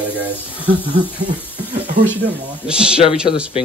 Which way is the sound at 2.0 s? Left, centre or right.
Centre.